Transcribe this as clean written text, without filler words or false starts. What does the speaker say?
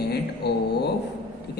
Of, ठीक है।